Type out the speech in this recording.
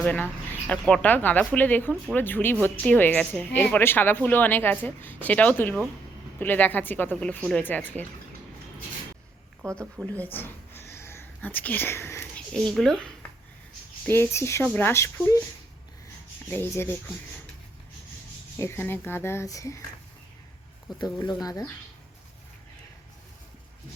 না। আর কটা গাঁদা ফুলে দেখুন পুরো ঝুড়ি ভর্তি হয়ে গেছে। এরপরে সাদা ফুলও অনেক আছে, সেটাও তুলবো, তুলে দেখাচ্ছি কতগুলো ফুল হয়েছে আজকে, কত ফুল হয়েছে আজকের। এইগুলো পেয়েছি সব রাস ফুল। আর এই যে দেখুন এখানে গাঁদা আছে, কতগুলো গাঁদা।